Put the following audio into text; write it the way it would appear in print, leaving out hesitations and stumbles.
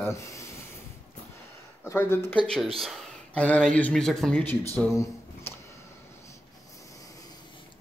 That's why I did the pictures. And then I used music from YouTube, so.